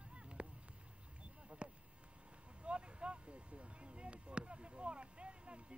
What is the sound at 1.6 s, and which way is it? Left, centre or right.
Speech, right.